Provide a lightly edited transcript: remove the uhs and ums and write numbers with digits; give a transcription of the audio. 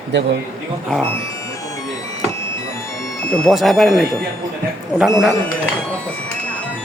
দেখো। হ্যাঁ, আপনি বসায় পারেন নাই তো। ওঠান ওঠান।